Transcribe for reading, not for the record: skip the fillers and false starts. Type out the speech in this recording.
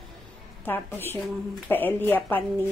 Tapos yung paella pan ni.